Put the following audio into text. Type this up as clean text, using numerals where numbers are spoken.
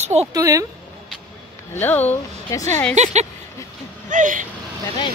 Spoke to him. Hello, कसं आहेस? बरं.